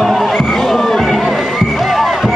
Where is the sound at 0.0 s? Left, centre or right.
Centre.